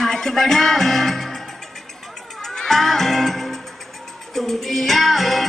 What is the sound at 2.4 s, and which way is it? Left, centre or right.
Music, centre.